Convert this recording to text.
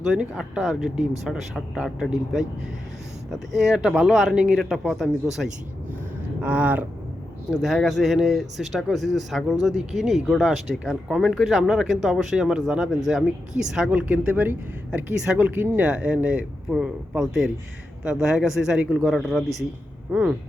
দৈনিক 8টা আর ডিম, 6টা 7টা 8টা ডিম পাই। তাতে এ একটা ভালো আর্নিংয়ের একটা পথ আমি গোছাইছি। আর দেখা গেছে এখানে চেষ্টা করছি যে ছাগল যদি কিনি গোড়া আসতে, আর কমেন্ট করে আপনারা কিন্তু অবশ্যই আমার জানাবেন যে আমি কি ছাগল কিনতে পারি আর কি ছাগল কিন না এনে পালতে পারি। তা দেখা গেছে চারিকুল গড়া টরা দিছি।